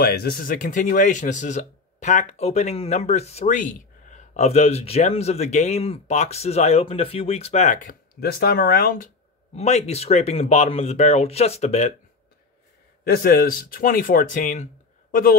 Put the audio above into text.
Anyways, this is a continuation. This is pack opening number 3 of those Gems of the Game boxes I opened a few weeks back. This time around, might be scraping the bottom of the barrel just a bit. This is 2014 with a